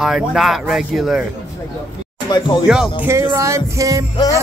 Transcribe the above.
Are not regular. Yo, K-Rhyme came.